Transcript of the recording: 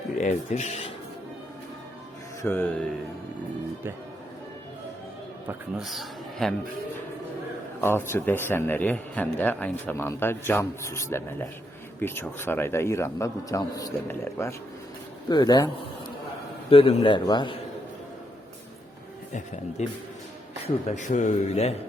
Bir evdir. Şöyle bakınız, hem alçı desenleri hem de aynı zamanda cam süslemeler. Birçok sarayda İran'da bu cam süslemeler var. Böyle bölümler var. Efendim, şurada şöyle.